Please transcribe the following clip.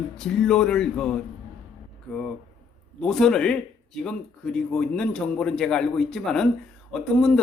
진로를 그 노선을 지금 그리고 있는 정보는 제가 알고 있지만은 어떤 분들.